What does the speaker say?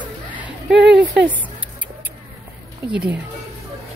Rufus, what are you doing?